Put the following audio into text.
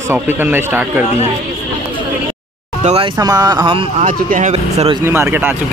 Shopping करना start कर दिए हैं। तो गाइस हम आ चुके हैं सरोजनी मार्केट आ चुके।